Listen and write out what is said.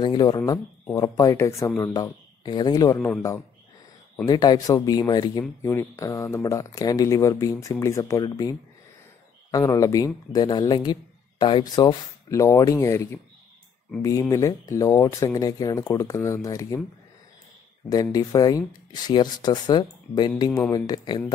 ഏതെങ്കിലും ഒരെണ്ണം ഉറപ്പായിട്ട് എക്സാമിനുണ്ടാവും, ഏതെങ്കിലും ഒരെണ്ണം ഉണ്ടാവും. ഒന്നീ types of beam ആയിരിക്കും, നമ്മുടെ cantilever beam, simply supported beam, അങ്ങനെയുള്ള ബീം. Then അല്ലെങ്കിൽ types of loading ആയിരിക്കും, ബീമിൽ ലോഡ്സ് എങ്ങനെയൊക്കെയാണ് കൊടുക്കുന്നതെന്നായിരിക്കും. Then define shear stress, bending moment.